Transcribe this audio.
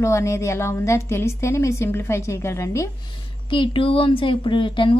అనేది ఎలా ఉందో అది తెలిస్తేనే మీరు సింప్లిఫై చేయగలరండి. ఈ 2 ఓమ్స్ ఇప్పుడు 10.